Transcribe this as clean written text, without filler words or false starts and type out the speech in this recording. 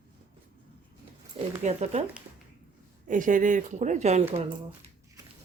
এদিকে এতটা, এই সাইডে এরকম করে জয়েন করে নেবো।